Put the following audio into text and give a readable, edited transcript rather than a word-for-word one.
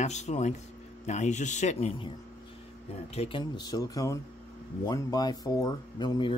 Half the length. Now he's just sitting in here. And I've taken the silicone 1x4 millimeter.